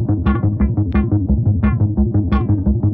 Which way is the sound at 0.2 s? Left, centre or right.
Right.